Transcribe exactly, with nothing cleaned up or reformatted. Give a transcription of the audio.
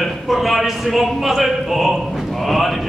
Bravissimo Masetto.